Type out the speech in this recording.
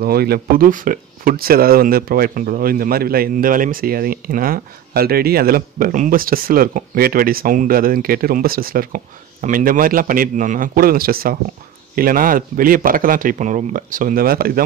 இல்லை புது ஃபுட்ஸ் ஏதாவது வந்து ப்ரொவைட் பண்ணுறதோ இந்த மாதிரி எந்த வேலையுமே செய்யாதீங்க. ஏன்னா ஆல்ரெடி அதெல்லாம் ரொம்ப ஸ்ட்ரெஸ்ஸில் இருக்கும். வேட்டு வெடி சவுண்டு அதுன்னு கேட்டு ரொம்ப ஸ்ட்ரெஸ்ஸில் இருக்கும். நம்ம இந்த மாதிரிலாம் பண்ணிட்டு இருந்தோம்னா கூட கொஞ்சம் ஸ்ட்ரெஸ் ஆகும். இல்லைனா அது வெளியே பறக்க தான் ட்ரை பண்ணும் ரொம்ப. ஸோ இந்த மாதிரி இதுதான்.